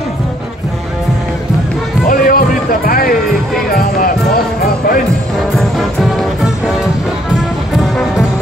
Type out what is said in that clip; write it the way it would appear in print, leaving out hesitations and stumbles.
Alle Jahre mit dabei, die Dinger haben wir fast kein.